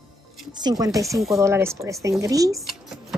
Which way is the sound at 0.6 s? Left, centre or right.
Centre.